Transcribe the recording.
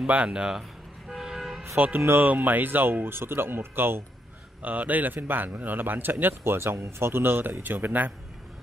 Bản Fortuner máy dầu số tự động một cầu. Đây là phiên bản có thể nói là bán chạy nhất của dòng Fortuner tại thị trường Việt Nam.